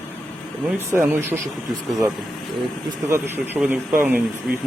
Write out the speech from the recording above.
Ну і все. Ну і що ще хотів сказати? Хотів сказати, що якщо ви не впевнені в своїх